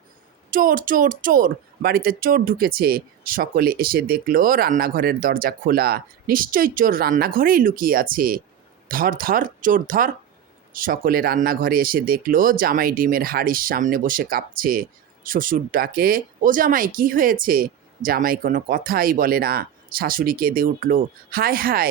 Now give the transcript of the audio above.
চোর চোর চোর, বাড়িতে চোর ঢুকেছে। সকলে এসে দেখল রান্নাঘরের দরজা খোলা, নিশ্চয়ই চোর রান্নাঘরেই লুকিয়ে আছে। ধর ধর চোর ধর। সকলে রান্নাঘরে এসে দেখল জামাই ডিমের হাঁড়ির সামনে বসে কাঁপছে। শ্বশুর ডাকে, ও জামাই, কি হয়েছে? জামাই কোনো কথাই বলে না। শাশুড়ি কেঁদে উঠল, হায় হায়।